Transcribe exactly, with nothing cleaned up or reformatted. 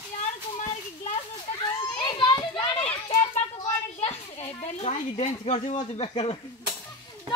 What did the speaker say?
ଇଆଡ଼େ କୁମାର କି ଗ୍ଲାସ। କାହିଁକି ଡ୍ୟାନ୍ସ କରୁଛୁ ବେକାର?